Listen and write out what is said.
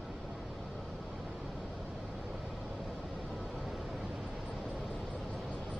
(no speech)